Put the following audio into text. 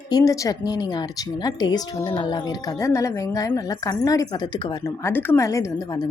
இந்த சட்னியை நீங்கள் அரைச்சிங்கன்னா டேஸ்ட் வந்து நல்லாவே இருக்காது. அதனால் வெங்காயம் நல்லா கண்ணாடி பதத்துக்கு வரணும். அதுக்கு மேலே இது வந்து வதங்கணும்.